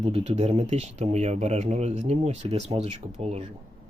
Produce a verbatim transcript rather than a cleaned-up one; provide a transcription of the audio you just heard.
Будуть тут герметичні, тому я обережно зніму, сюди смазочку положу.